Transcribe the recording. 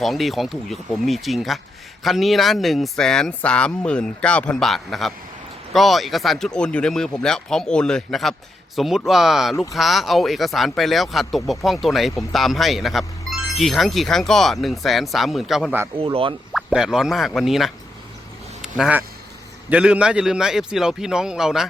ของดีของถูกอยู่กับผมมีจริงครับคันนี้นะ 139,000 บาทนะครับ ก็เอกสารชุดโอนอยู่ในมือผมแล้วพร้อมโอนเลยนะครับ สมมุติว่าลูกค้าเอาเอกสารไปแล้วขาดตกบกพร่องตัวไหนผมตามให้นะครับ กี่ครั้งกี่ครั้งก็ 139,000 บาท โอ้ร้อนแดดร้อนมากวันนี้นะ นะฮะ อย่าลืมนะอย่าลืมนะ FC เราพี่น้องเรานะ